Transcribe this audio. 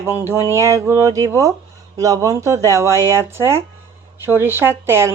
এবং ধনিয়ার গুঁড়ো দিব। লবণ তো দেওয়াই আছে। সরিষার তেল।